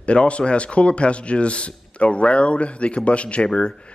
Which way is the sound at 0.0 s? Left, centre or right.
Left.